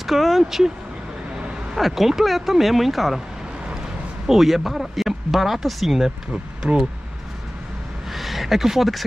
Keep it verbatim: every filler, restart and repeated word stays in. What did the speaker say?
Cante. É completa mesmo, hein, cara. Pô, e é barata, e é barata assim, né? Pro, pro... É que o foda é que isso